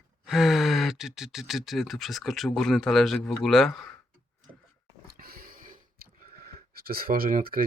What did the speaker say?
Tu przeskoczył górny talerzyk w ogóle. Jeszcze sworzeń odkręcił.